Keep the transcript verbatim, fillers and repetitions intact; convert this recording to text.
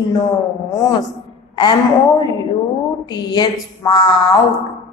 Nose. M O U T H mouth.